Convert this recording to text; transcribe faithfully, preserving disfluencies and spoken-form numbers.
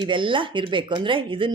ಇವೆಲ್ಲ ಇರಬೇಕು. ಅಂದರೆ ಇದನ್ನು.